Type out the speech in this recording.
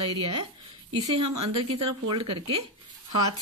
Area है, इसे हम अंदर की तरफ फोल्ड करके हाथ।